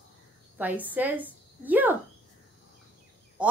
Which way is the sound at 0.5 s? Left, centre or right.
Centre.